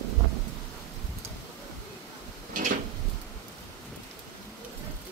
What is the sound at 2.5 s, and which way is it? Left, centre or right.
Drawer open or close, right.